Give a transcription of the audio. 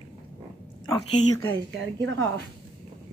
Okay, you guys gotta get off.